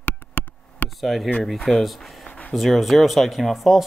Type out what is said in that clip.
This side here, because the 0, 0 side came out false.